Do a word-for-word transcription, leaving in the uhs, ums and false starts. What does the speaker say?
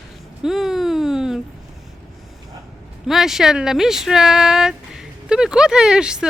হুম, মাশাআল্লাহ। মিশরাত, তুমি কোথায় এসছো?